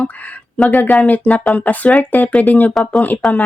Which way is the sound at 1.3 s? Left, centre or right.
Centre.